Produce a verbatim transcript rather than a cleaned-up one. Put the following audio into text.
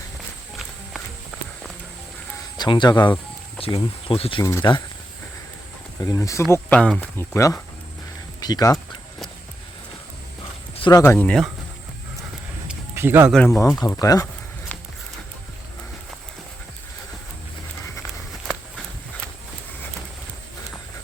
정자가 지금 보수 중입니다. 여기는 수복방 있고요. 비각, 수라간이네요. 비각을 한번 가볼까요?